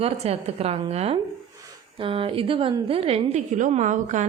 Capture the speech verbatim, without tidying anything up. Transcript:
சேர்த்துக்கிறாங்க. இது வந்து ரெண்டு கிலோ மாவுக்கான.